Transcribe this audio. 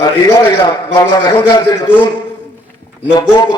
আর এইবার ভাবলাম এখনকার যে নতুন নব্য।